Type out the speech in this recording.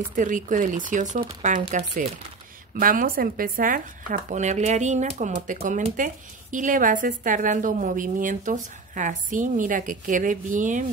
Este rico y delicioso pan casero. Vamos a empezar a ponerle harina, como te comenté, y le vas a estar dando movimientos así, mira que quede bien,